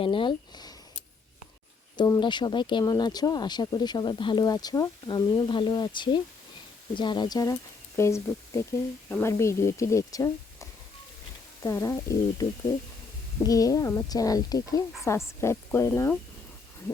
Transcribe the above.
Channel. তোমরা সবাই কেমন আছো? আশা করি সবাই ভালো আছো, আমিও ভালো আছি। যারা যারা ফেসবুক থেকে আমার ভিডিওটি দেখছো, তারা ইউটিউবে গিয়ে আমার চ্যানেলটিকে সাবস্ক্রাইব করে নাও।